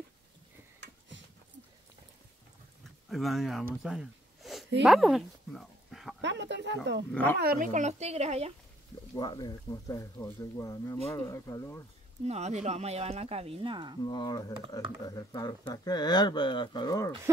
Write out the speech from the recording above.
Ahí van a ir a la montaña. ¿Sí? Vamos. No. Vamos, Don Santo. No, vamos a dormir con los tigres allá. Guarda, ¿cómo está eso? Guarda, me muero de calor. No, si lo vamos a llevar en la cabina. No, ese carro está que herve de calor.